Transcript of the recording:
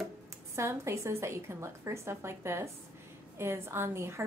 Some places that you can look for stuff like this is on the